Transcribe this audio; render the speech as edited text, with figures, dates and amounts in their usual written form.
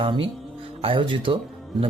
আয়োজিত।